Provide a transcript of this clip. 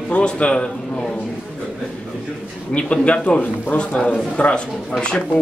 Просто, ну, не подготовлен, просто краску. Вообще по